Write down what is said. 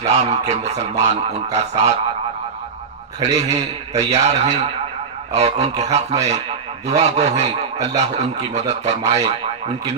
इस्लाम के मुसलमान उनका साथ खड़े हैं, तैयार हैं और उनके हक में दुआ गो हैं। अल्लाह उनकी मदद फरमाए, उनकी।